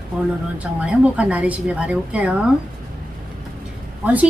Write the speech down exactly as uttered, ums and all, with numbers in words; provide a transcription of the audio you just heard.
오늘은 정말 행복한 날이시길 바라볼게요. 원숭이.